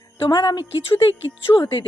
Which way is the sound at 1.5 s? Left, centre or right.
Left.